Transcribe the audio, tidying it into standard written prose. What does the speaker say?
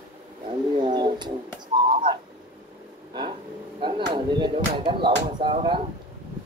Hả? Khánh là đi ra chỗ này Khánh lộn là sao Khánh?